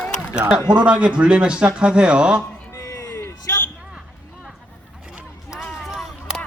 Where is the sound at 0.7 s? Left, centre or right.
Centre.